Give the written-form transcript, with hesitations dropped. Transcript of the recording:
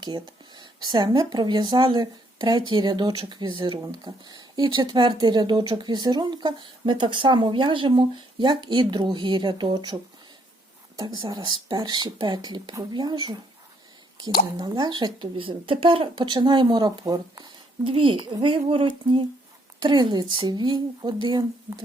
Накид. Все, ми пров'язали третій рядочок візерунка. І четвертий рядочок візерунка ми так само в'яжемо, як і другий рядочок. Так, зараз перші петлі пров'яжу, які не належать до візерунка. Тепер починаємо рапорт. Дві виворотні, три лицеві, 1,